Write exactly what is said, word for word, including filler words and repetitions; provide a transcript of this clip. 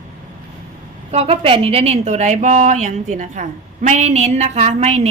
เก้ากับแปดนี่ได้เน้นตัวใดบ่อย่างจริงนะคะ ไม่ได้เน้นนะคะ ไม่เน้น